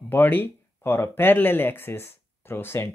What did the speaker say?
Body for a parallel axis through center.